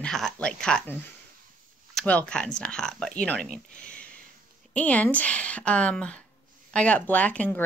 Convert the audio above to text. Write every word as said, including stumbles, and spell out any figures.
Hot, like cotton. Well, cotton's not hot, but you know what I mean. And um, I got black and gray.